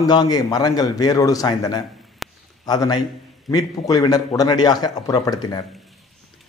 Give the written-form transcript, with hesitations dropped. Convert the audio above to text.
ஆங்காங்கே மரங்கள் வேரோடு சாய்ந்தன. அதனை மீட்புக் குழுவினர் உடனடியாக அப்புறப்படுத்தினர்.